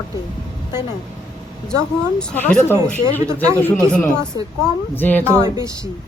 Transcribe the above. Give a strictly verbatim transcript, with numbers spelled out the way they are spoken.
তাই না? যখন সরাসরি হয়েছে, এর ভিতর কাহিনী কিছু তো আছে, কম যেহেতু নয় বেশি।